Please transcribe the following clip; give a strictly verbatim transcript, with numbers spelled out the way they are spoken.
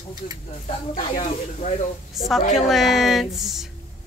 Succulents.